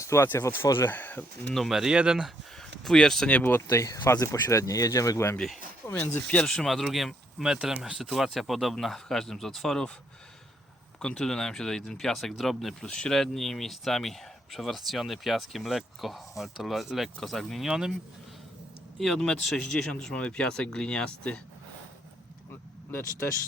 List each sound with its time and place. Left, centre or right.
0.0 s speech: left
0.9 s speech: left
1.7 s speech: centre
2.6 s speech: centre
3.7 s speech: left
5.8 s speech: left
6.2 s speech: centre
6.7 s speech: centre
8.1 s speech: centre
11.0 s speech: centre
12.8 s speech: centre
17.7 s speech: centre
18.9 s speech: centre
22.9 s speech: left